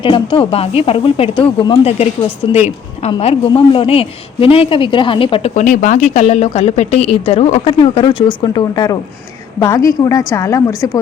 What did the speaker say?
పెట్టడంతో బాగి పరుగులు పెడుతూ గుమ్మం దగ్గరికి వస్తుంది. అమర్ గుమ్మంలోనే వినాయక విగ్రహాన్ని పట్టుకొని బాగి కళ్ళల్లో కళ్ళు పెట్టి ఇద్దరు ఒకరిని ఒకరు చూసుకుంటూ ఉంటారు. బాగి కూడా చాలా మురిసిపోతూ.